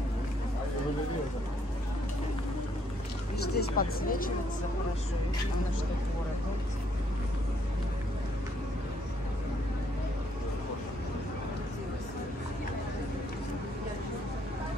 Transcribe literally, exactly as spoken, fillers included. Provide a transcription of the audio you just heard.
И здесь подсвечивается хорошо, видно, что город.